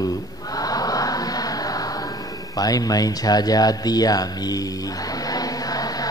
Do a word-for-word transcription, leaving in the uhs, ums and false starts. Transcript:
ပိုင်းမိုင်ခြားခြားသိရမည်။